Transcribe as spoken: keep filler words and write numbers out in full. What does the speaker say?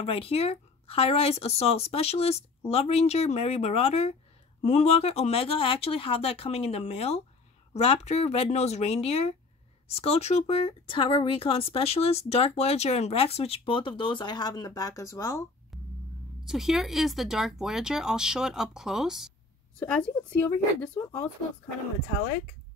Right here, High Rise Assault Specialist, Love Ranger, Merry Marauder, Moonwalker Omega, I actually have that coming in the mail, Raptor, Red Nose Reindeer, Skull Trooper, Tower Recon Specialist, Dark Voyager, and Rex, which both of those I have in the back as well. So here is the Dark Voyager. I'll show it up close. So as you can see over here, this one also looks kind of metallic.